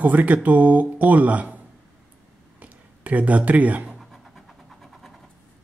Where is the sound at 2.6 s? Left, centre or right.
Right.